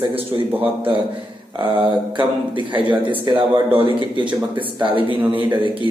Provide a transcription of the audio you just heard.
की स्टोरी बहुत कम दिखाई जाती है। इसके अलावा डॉली किट्टी और चमकते सितारे भी इन्होंने ही डायरेक्ट की।